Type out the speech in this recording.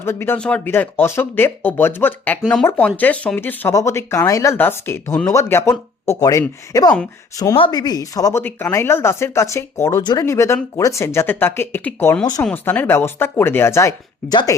বিধানসভার বিধায়ক অশোক দেব ও বজবজ ১ নম্বর পঞ্চায়েত সমিতির সভাপতি কানাইলাল দাসকে ধন্যবাদ জ্ঞাপন ও করেন এবং সোমা বিবি সভাপতি কানাইলাল দাসের কাছে করজোরে নিবেদন করেছেন যাতে তাকে একটি কর্মসংস্থানের ব্যবস্থা করে দেওয়া যায়, যাতে।